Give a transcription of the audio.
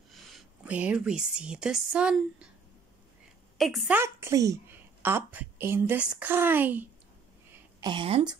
Where we see the sun. Exactly, up in the sky. And